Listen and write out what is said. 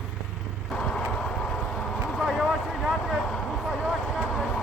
Musa yavaşça yardım et. Musa yavaşça yardım et.